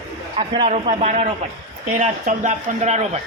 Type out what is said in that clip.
11 रुपये, 12 रुपये, 13, 14, 15 रुपये.